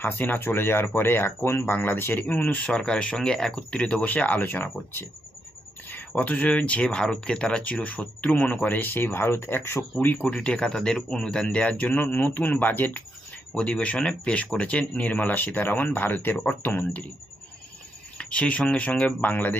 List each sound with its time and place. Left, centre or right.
0.0 s speech: left
4.0 s speech: left
5.9 s speech: left
10.2 s speech: left
18.2 s a sound: centre
18.6 s speech: left